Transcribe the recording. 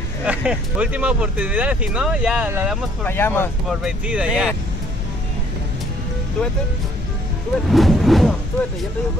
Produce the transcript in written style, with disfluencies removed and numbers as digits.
Última oportunidad, si no, ya la damos por vencida, ya. Súbete, súbete, súbete, yo te digo.